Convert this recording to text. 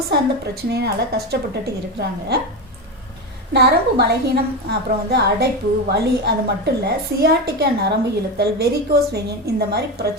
சார்ந்த பிரச்சனையினால கஷ்டப்பட்டுட்டு இருக்கிறாங்க. நரம்பு பலகீனம், அப்புறம் வந்து அடைப்பு, வலி, அது மட்டும் இல்லை, சியாட்டிக்கா நரம்பு இழுத்தல், வெரிகோஸ் வெயின், இந்த மாதிரி